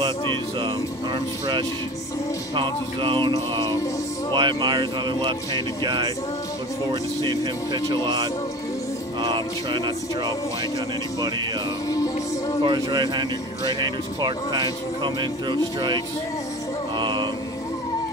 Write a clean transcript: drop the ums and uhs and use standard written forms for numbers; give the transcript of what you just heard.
Lefties, arms fresh, pounds his zone. Wyatt Myers, another left-handed guy. Look forward to seeing him pitch a lot. Try not to draw a blank on anybody. As far as right-handers, Clark Pence will come in, throw strikes.